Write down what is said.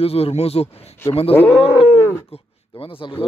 Hermoso. Te manda a saludar tu público. Te manda a saludar.